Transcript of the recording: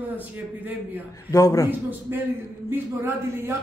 Nas je epidemija. Dobro. Nismo smeli, mi smo radili jako.